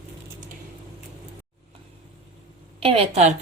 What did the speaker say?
Evet.